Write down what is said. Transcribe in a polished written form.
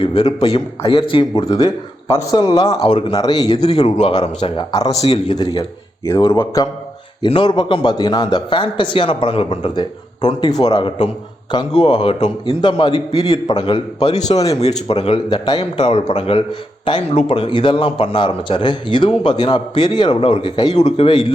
வெறுப்பையும் அயற்சியும் கொடுத்தது. பர்சனலாக அவருக்கு நிறைய எதிரிகள் உருவாக ஆரம்பித்தாங்க, அரசியல் எதிரிகள். இது ஒரு பக்கம். இன்னொரு பக்கம் பார்த்தீங்கன்னா இந்த ஃபேண்டசியான படங்கள் பண்ணுறது, 24 ஆகட்டும், கங்குவா ஆகட்டும், இந்த மாதிரி பீரியட் படங்கள், பரிசோதனை முயற்சி படங்கள், இந்த டைம் ட்ராவல் படங்கள், டைம் லூப் படங்கள், இதெல்லாம் பண்ண ஆரம்பித்தார். இதுவும் பார்த்தீங்கன்னா பெரிய அளவில் அவருக்கு கை கொடுக்கவே இல்லை.